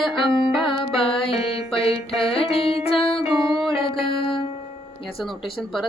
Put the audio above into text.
अंबाबाई पैठणीचा घोळ ग. याचं नोटेशन परत.